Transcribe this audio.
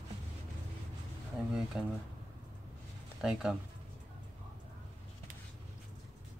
2V cắn vào tay cầm.